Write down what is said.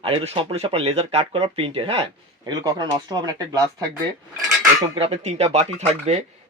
আর এগুলো সম্পূর্ণ আপনার লেজার কাট করা প্রিন্টের, হ্যাঁ, এগুলো কখনো নষ্ট হবে না। একটা গ্লাস থাকবে, এরকম করে আপনার তিনটা বাটি থাকবে।